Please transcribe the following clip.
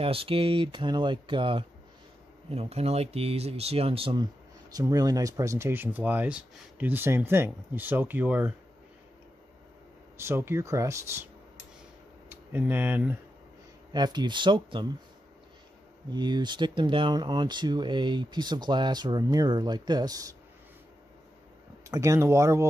Cascade, kind of like, you know, kind of like these that you see on some really nice presentation flies. Do the same thing. You soak your crests, and then after you've soaked them, you stick them down onto a piece of glass or a mirror like this. Again, the water will